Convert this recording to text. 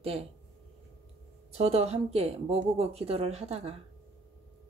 때 저도 함께 모국어 기도를 하다가.